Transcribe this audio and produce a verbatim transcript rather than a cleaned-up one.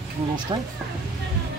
Brutal strength.